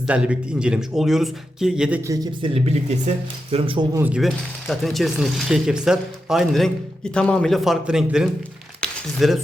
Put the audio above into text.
Sizlerle birlikte incelemiş oluyoruz ki yedek keycaps'leriyle birlikte ise görmüş olduğunuz gibi zaten içerisindeki keycaps'ler aynı renk ki tamamıyla farklı renklerin bizlere.